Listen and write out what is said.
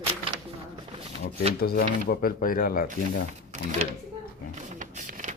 Ok, entonces dame un papel para ir a la tienda donde.